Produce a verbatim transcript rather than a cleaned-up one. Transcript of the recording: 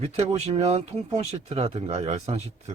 밑에 보시면 통풍 시트라든가 열선 시트.